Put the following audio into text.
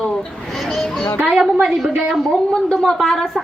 Kaya mo man ibigay ang buong mundo mo para sa